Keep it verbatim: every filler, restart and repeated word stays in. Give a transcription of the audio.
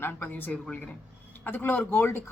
நான் பதிவு செய்து கொள்கிறேன். அதுக்குள்ள ஒரு கோல்டு.